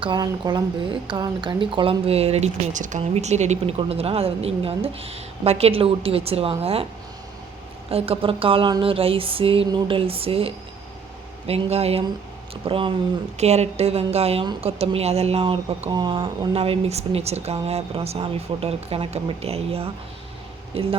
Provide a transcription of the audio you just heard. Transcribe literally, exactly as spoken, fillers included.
காளான் குழம்பு, காளானுக்காண்டி குழம்பு ரெடி பண்ணி வச்சுருக்காங்க. வீட்லேயே ரெடி பண்ணி கொண்டு வந்துடுவாங்க. அதை வந்து இங்கே வந்து பக்கெட்டில் ஊற்றி வச்சுருவாங்க. அதுக்கப்புறம் காளான், ரைஸு, நூடுல்ஸு, வெங்காயம், அப்புறம் கேரட்டு, வெங்காயம், கொத்தமல்லி அதெல்லாம் ஒரு பக்கம் ஒன்றாவே மிக்ஸ் பண்ணி வச்சுருக்காங்க. அப்புறம் சாமி ஃபோட்டோ இருக்குது, கணக்கம்பட்டி ஐயா. இதுதான்.